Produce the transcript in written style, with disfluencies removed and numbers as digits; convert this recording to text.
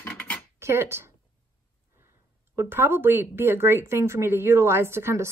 kit would probably be a great thing for me to utilize to kind of